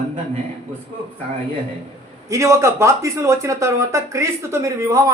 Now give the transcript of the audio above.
बंधन है, उसको ये है। ఇది ఒక బాప్తిస్ములు వచ్చిన తర్వాత క్రీస్తుతో మీరు వివాహం.